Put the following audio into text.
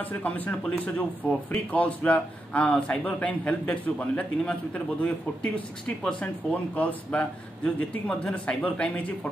ମାସରେ କମିଶନରେଟ୍ ପୋଲିସର ଯେଉଁ ଫ୍ରି କଲ୍ସ ବା cyber crime help desk ଯେଉଁ ବନିଲା, 3 ମାସ ଭିତରେ ବୋଧହୁଏ 40ରୁ 60% ଫୋନ୍ କଲ୍ସ ବା ଯେଉଁ ଯେତିକି ମଧ୍ୟରେ ସାଇବର କ୍ରାଇମ୍ ହେଇଛି।